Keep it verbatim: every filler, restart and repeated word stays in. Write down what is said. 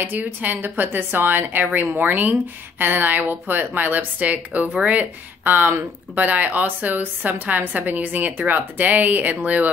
I do tend to put this on every morning, and then I will put my lipstick over it. Um, but I also sometimes have been using it throughout the day in lieu of